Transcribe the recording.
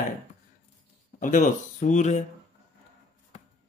है। अब देखो सूर्य।